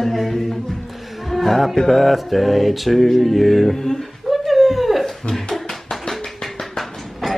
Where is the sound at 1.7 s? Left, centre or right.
Centre.